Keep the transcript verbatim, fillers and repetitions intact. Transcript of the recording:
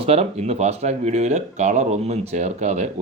നമസ്കാരം. ഇന്ന് fast track വീഡിയോയിൽ കളർ ഒന്നും ചേർക്കാതെ.